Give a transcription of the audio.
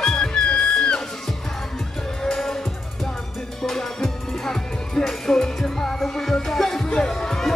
남들이 뭐라든 우리 하나가 되고 이제 하늘 위로 다시.